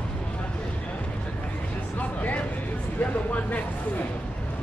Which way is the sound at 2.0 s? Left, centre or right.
Left.